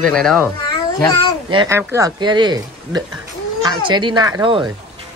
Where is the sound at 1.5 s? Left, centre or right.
Centre.